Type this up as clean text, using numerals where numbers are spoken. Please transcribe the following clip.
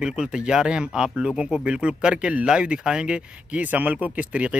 बिल्कुल तैयार है। हम आप लोगों को बिल्कुल करके लाइव दिखाएंगे कि इस अमल को किस तरीके।